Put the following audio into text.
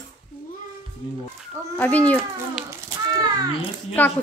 Авенир. Нет, Как у